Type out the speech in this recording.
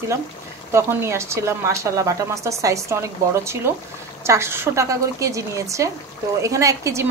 তখন নিয়ে আসছিলাম। মাশাআল্লাহ বাটা মাছটার সাইজটা অনেক বড় ছিল, 400 টাকা করে কেজি নিয়েছে। তো এখানে 1 কেজি।